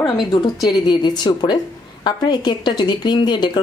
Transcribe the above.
আমি দুটো চেরি দিয়ে দিচ্ছি উপরে। আপনারা এই কেকটা যদি ক্রিম দিয়ে ডেকোরেট